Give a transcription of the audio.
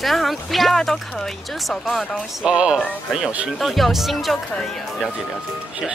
觉得好像 DIY 都可以，就是手工的东西。哦，很有心，都有心就可以了。了解了解，谢谢。